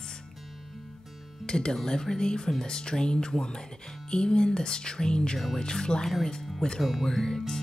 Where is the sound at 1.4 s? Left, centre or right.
Left.